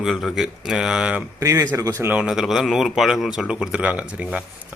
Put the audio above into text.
இருக்குது. Previous year கொஸ்டினில் ஒன்று இதில் பார்த்தா 100 பாடல்கள்னு சொல்லிட்டு கொடுத்துருக்காங்க, சரிங்களா?